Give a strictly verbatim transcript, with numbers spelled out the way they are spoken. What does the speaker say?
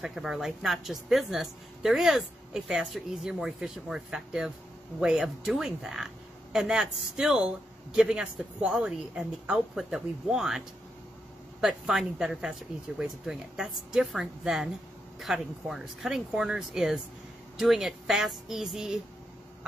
Of our life, not just business. There is a faster, easier, more efficient, more effective way of doing that. And that's still giving us the quality and the output that we want, but finding better, faster, easier ways of doing it. That's different than cutting corners. Cutting corners is doing it fast, easy,